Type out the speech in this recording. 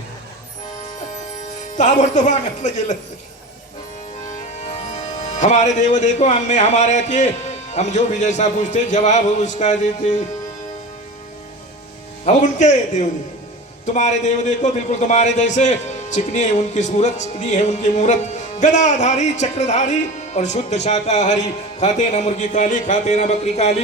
ताबडतोब अंगातलं गेलं. हमारे देव देखो, हमें हमारे के, हम जो भी जैसा पूछते, जवाब उसका देते. अब उनके देव देखो, तुम्हारे देव देखो, बिल्कुल तुम्हारे जैसे. चिकनी है उनकी सूरत, चिकनी है उनकी मूरत, गदाधारी, चक्रधारी और शुद्ध शाकाहारी. खाते ना मुर्गी काली, खाते ना बकरी काली.